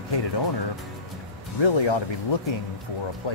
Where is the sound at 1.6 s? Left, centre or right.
Left.